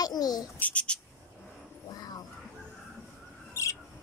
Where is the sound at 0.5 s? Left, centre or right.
Centre.